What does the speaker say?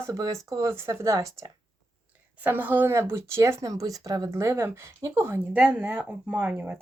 Обов'язково все вдасться. Саме головне — будь чесним, будь справедливим, нікого ніде не обманювати.